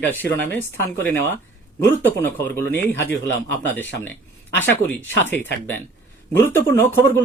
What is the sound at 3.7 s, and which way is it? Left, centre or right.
Speech, centre.